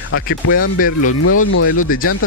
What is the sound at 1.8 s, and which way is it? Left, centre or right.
Speech, centre.